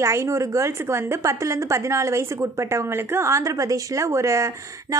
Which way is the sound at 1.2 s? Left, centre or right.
Right.